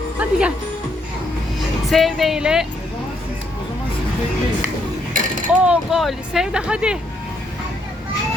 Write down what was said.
Hadi gel. Sevde ile O gol. Sevde hadi.